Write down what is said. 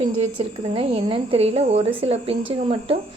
பிஞ்சு வச்சுருக்குதுங்க. என்னன்னு தெரியல, ஒரு சில பிஞ்சுங்க மட்டும்.